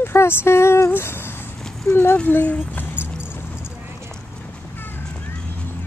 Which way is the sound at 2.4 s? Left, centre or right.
Left.